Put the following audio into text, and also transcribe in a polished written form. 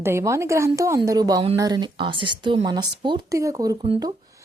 దైవానుగ్రహంతో అందరూ బాగున్నారని ఆశిస్తూ మనస్ఫూర్తిగా కోరుకుంటూ.